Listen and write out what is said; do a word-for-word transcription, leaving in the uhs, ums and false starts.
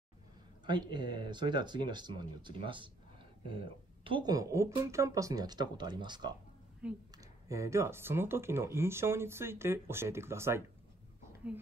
はい、えー、それでは次の質問に移ります。えー、当校のオープンキャンパスには来たことありますか？はい。えー、では、その時の印象について教えてください。はい。